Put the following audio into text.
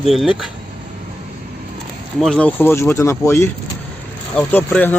Холодильник. Можна охолоджувати напої. Авто пригнане.